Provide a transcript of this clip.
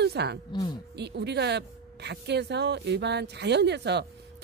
현상, 우리가 밖에서 일반 자연에서.